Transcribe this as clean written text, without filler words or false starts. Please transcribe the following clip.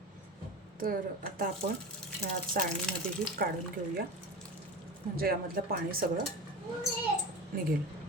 तर आता आपण ह्या चाळणीमध्येही काढून घेऊया, म्हणजे यामधलं पाणी सगळं निघेल.